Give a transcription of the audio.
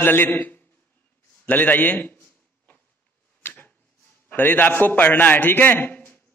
ललित, ललित आइए। ललित आपको पढ़ना है, ठीक है।